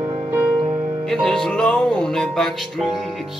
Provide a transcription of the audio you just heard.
In this lonely back streets.